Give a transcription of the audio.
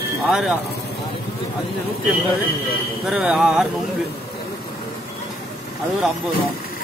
6 5 180 பிறகு 6 நுங்கு, அது ஒரு 50 ரூபா.